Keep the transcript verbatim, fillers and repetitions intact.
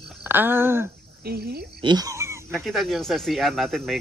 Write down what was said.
Ah. Ihi? Nakita niyo yung sa C R natin, may